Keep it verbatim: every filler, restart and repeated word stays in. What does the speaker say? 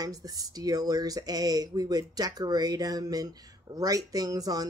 The Steelers egg. We would decorate them and write things on.